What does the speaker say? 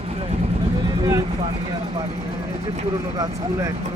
পানি আর পানি। এই যে পুরোনো গাছগুলো এখনো।